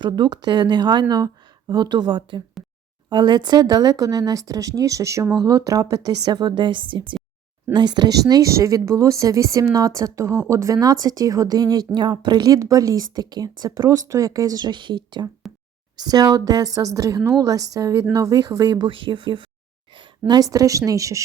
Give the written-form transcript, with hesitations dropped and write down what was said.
Продукти негайно готувати. Але це далеко не найстрашніше, що могло трапитися в Одесі. Найстрашніше відбулося 18-го о 12-й годині дня. Приліт балістики. Це просто якесь жахіття. Вся Одеса здригнулася від нових вибухів. Найстрашніше,